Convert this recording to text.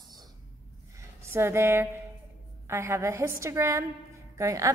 So there I have a histogram going up.